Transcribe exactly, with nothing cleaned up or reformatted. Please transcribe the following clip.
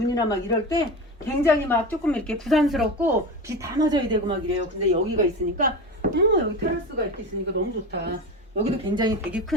눈이나 막 이럴 때 굉장히 막 조금 이렇게 부담스럽고 비 다 맞아야 되고 막 이래요. 근데 여기가 있으니까 음 여기 테라스가 이렇게 있으니까 너무 좋다. 여기도 굉장히 되게 큰.